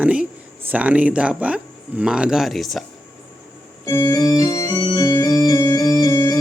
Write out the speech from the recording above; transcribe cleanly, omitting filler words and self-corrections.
సాని దాప మాగా రిస.